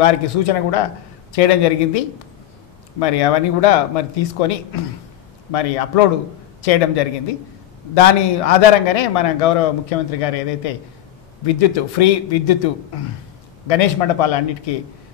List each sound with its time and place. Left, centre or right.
0.0 s a man's voice: left